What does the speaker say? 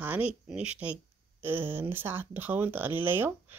ከዓኒ ንእሽተይ ንሰዓት ድኸውን ጠቕሊለዮ።